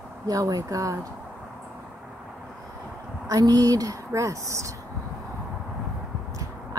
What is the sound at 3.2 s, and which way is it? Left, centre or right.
Speech, right.